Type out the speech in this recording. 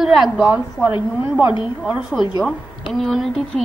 Ragdoll for a human body or a soldier in Unity